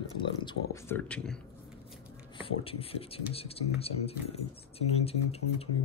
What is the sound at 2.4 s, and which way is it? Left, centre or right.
Speech, centre.